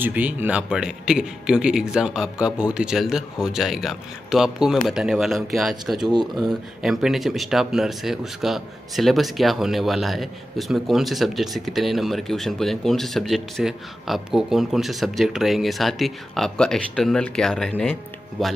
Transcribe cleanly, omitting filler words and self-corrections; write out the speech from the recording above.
भी ना पड़े, ठीक है, क्योंकि एग्ज़ाम आपका बहुत ही जल्द हो जाएगा। तो आपको मैं बताने वाला हूँ कि आज का जो MPNHM staff nurse है उसका सिलेबस क्या होने वाला है, उसमें कौन से सब्जेक्ट से कितने नंबर के क्वेश्चन पूछेंगे, कौन से सब्जेक्ट से आपको कौन कौन से सब्जेक्ट रहेंगे, साथ ही आपका एक्सटर्नल क्या रहने वाला।